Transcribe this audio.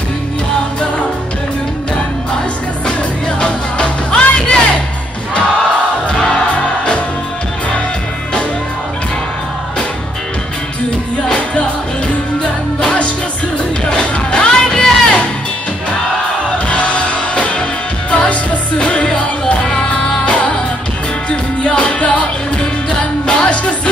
Dünyada ölümden başkası yalan. Haydi! Dünyada ölümden başkası yalan. Haydi! Başkası yalan. Dünyada ölümden başkası.